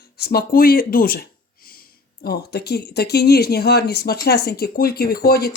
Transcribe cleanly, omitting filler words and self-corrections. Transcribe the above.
Смакує дуже. О, такі ніжні, гарні, смачнесенькі кульки виходять.